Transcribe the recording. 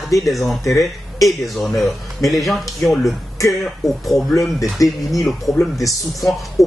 Des intérêts et des honneurs. Mais les gens qui ont le cœur au problème des démunis, le problème des souffrants, au